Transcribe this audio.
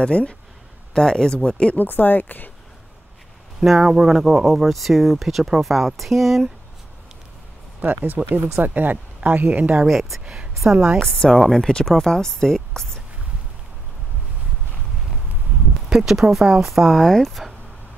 11. That is what it looks like. Now we're going to go over to picture profile 10. That is what it looks like out here in direct sunlight. So I'm in picture profile 6, picture profile 5.